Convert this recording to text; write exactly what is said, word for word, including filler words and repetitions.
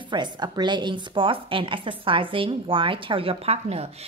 Benefits of playing sports and exercising. Why? Tell your partner.